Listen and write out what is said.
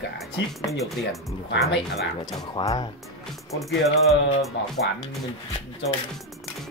Cả chip nó nhiều tiền, khóa mẹ vào. Chẳng khóa. Con kia nó bảo quản mình cho.